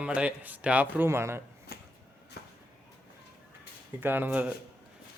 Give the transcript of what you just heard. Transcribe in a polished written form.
നമ്മുടെ സ്റ്റാഫ് റൂമാണ് ഈ കാണുന്നത്.